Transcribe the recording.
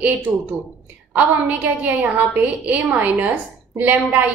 A22। अब हमने क्या किया यहाँ पे a minus lambda.